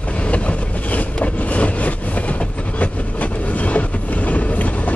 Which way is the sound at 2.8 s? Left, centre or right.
Left.